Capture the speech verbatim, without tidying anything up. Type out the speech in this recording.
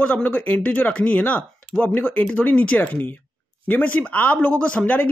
अपने को एंट्री जो रखनी है ना, वो अपने को एंट्री थोड़ी नीचे रखनी है। ये मैं सिर्फ आप लोगों को समझाने के।